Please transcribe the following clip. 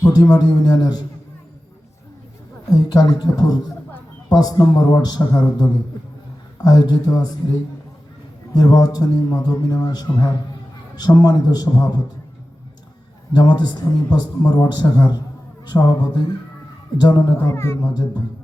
পুটিমারী ইউনিয়নের এই কালিকাপুর ৫ নম্বর ওয়ার্ড শাখার উদ্যোগে আয়োজিত আজকের এই নির্বাচনী মতবিনিময় সভার সম্মানিত সভাপতি, জামাত ইসলামী ৫ নম্বর ওয়ার্ড শাখার সভাপতি জননেতা আব্দুল মাজেদ ভাই।